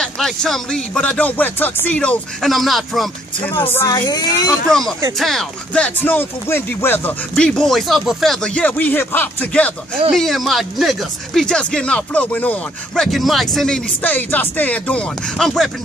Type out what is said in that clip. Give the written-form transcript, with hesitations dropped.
Like Chumlee, but I don't wear tuxedos, and I'm not from Tennessee. I'm from a town that's known for windy weather. B-boys of a feather, yeah, we hip-hop together. Me and my niggas be just getting our flowing on. Wrecking mics in any stage I stand on. I'm repping.